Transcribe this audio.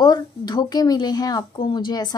और धोखे मिले हैं आपको, मुझे ऐसा।